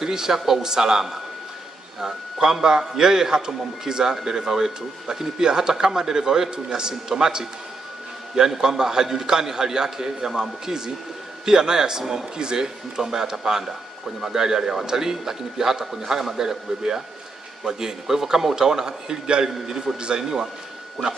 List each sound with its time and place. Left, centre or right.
0.0 s a man's voice: centre
8.4 s a man's voice: centre
8.6 s a man's voice: right